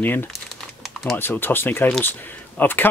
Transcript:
The end. Nice little Tossney cables. I've cut